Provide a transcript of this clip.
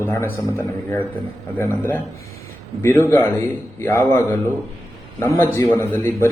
ಉದಾಹರಣೆ ಸಮೇತ ನಿಮಗೆ ಹೇಳ್ತೇನೆ. ಅದೇನೆಂದರೆ, ಬಿರುಗಾಳಿ ಯಾವಾಗಲೂ ನಮ್ಮ ಜೀವನದಲ್ಲಿ ಬರೀ.